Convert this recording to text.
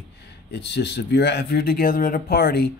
It's just if you're together at a party,